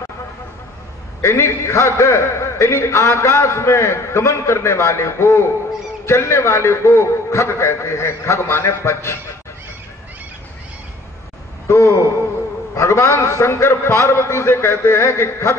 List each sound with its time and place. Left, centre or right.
1.2 s a man's voice: left
11.6 s a man's voice: left